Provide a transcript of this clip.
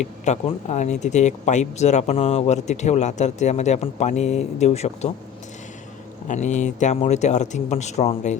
टाकून आणि तिथे एक पाईप जर आपण वरती ठेवला तर त्यामध्ये आपण पाणी देऊ शकतो आणि त्यामुळे ते अर्थिंग पण स्ट्रॉंग राहील.